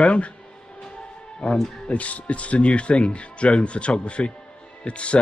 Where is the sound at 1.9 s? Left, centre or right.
Left.